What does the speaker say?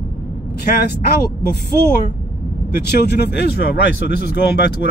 Cast out before the children of Israel, right? So this is going back to what